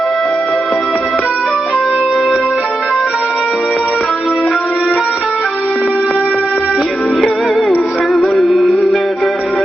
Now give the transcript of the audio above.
എത്ര സമുന്നത.